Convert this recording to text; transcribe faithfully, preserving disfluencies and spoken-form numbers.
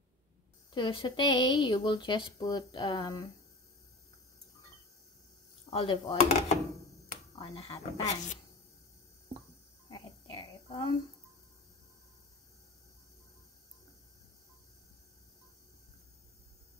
To saute, you will just put um, olive oil on a hot pan. Right there you go.